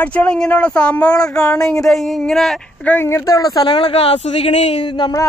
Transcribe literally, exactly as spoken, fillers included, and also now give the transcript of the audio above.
കാഴ്ചകൾ ഇങ്ങനെയുള്ള സംഭവങ്ങളൊക്കെ കാണണമെങ്കിൽ ഇങ്ങനെ ഒക്കെ ഇങ്ങനത്തെ ഉള്ള സ്ഥലങ്ങളൊക്കെ ആസ്വദിക്കണേ നമ്മളെ.